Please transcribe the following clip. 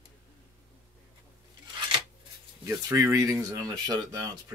Get 3 readings and I'm going to shut it down. It's pretty.